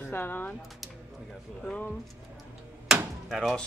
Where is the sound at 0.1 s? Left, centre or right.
Left.